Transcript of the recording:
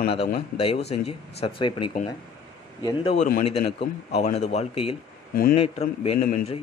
பண்ணாதவங்க தயவு செஞ்சு சப்ஸ்கிரைப் பண்ணிக்கோங்க. எந்த ஒரு மனிதனுக்கும் அவனது வாழ்க்கையில் முன்னேற்றம் வேண்டுமென்று.